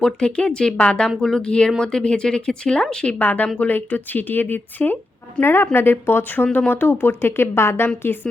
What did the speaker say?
উপর থেকে যে বাদামগুলো ঘিয়ের মধ্যে ভেজে রেখেছিলাম সেই বাদামগুলো একটু ছিটিয়ে দিচ্ছি। আপনারা আপনাদের পছন্দ মতো উপর থেকে বাদাম, কিশমিশ।